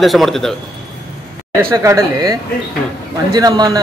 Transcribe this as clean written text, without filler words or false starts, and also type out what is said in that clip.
ಆದೇಶ ಮಾಡ್ತಿದ್ದೇವೆ. ರೇಷನ್ ಕಾರ್ಡಲ್ಲಿ ಅಂಜಿನಮ್ಮನ.